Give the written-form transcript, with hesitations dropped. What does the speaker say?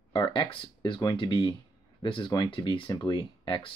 Our x is going to be, this is going to be simply x.